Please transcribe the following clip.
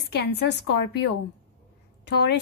Cancer, Scorpio, Taurus.